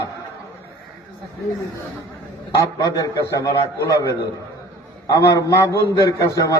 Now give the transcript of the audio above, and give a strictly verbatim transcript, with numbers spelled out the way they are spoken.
আপনাদের কাছে আমার আকুল আবেদন, আমার মা বোনদের কাছে আমার।